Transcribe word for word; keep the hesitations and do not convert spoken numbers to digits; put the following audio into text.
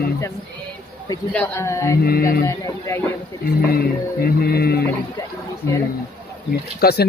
Macam perjumpaan, Mhm. undangan hari raya masa di Mhm. Singapura, Mhm. sekali juga di Malaysia lah. Hmm. Kak.